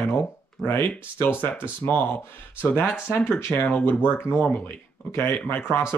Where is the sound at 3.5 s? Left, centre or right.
Left.